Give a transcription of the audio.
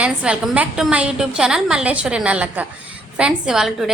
Friends, welcome back to my YouTube channel Malleswari Nallakka. Friends, ఇవాళ today